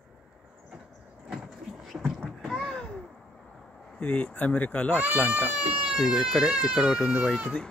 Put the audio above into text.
ఇది అమెరికాలో అట్లాంటా. ఇది ఇక్కడ ఒకటి ఉంది వైట్ది.